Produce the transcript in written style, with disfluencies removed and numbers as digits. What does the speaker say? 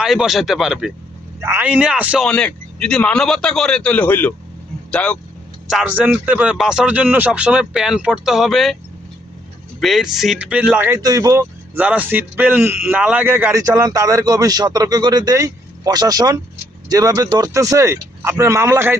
বসাইতে পারবে। আইনে আছে অনেক, যদি মানবতা করে তাহলে হইল। যাই হোক, চার্জেন্টে বাঁচার জন্য সবসময় প্যান্ট পরতে হবে, সিট বেল্ট লাগাইতে হইব। যারা সিট বেল্ট না লাগে গাড়ি চালান তাদেরকে অবশ্যই সতর্ক করে দেই। প্রশাসন যেভাবে ধরতেছে আপনার মামলা খাই।